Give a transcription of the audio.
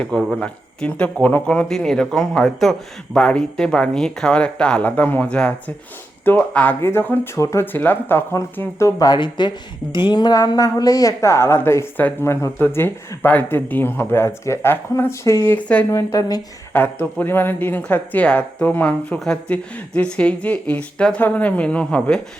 করবো না। কিন্তু কোনো কোনো দিন এরকম হয়তো বাড়িতে বানিয়ে খাওয়ার একটা আলাদা মজা আছে। তো আগে যখন ছোটো ছিলাম তখন কিন্তু বাড়িতে ডিম রান্না হলেই একটা আলাদা এক্সাইটমেন্ট হতো যে বাড়িতে ডিম হবে আজকে। এখন আর সেই এক্সাইটমেন্টটা নেই। এত পরিমাণে ডিম খাচ্ছি, এত মাংস খাচ্ছি যে সেই যে এক্সট্রা ধরনের মেনু হবে।